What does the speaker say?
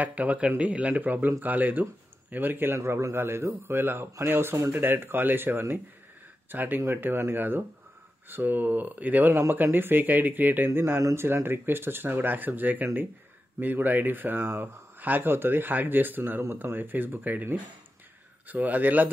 అవ్వకండి, ఎలాంటి ప్రాబ్లం కాలేదు, ఎవరికి ఎలాంటి ప్రాబ్లం కాలేదు. ఒకవేళ మనీ అవసరం ఉంటే డైరెక్ట్ కాల్ చేసేవాడిని, చాటింగ్ పెట్టేవాడిని కాదు. సో ఇది ఎవరు నమ్మకండి, fake ID create అయింది. నా నుంచి ఇలాంటి రిక్వెస్ట్ వచ్చినా కూడా యాక్సెప్ట్ చేయకండి, మీది కూడా ఐడి హ్యాక్ అవుతుంది. హ్యాక్ చేస్తున్నారు మొత్తం ఫేస్బుక్ ఐడిని. సో అది ఎలా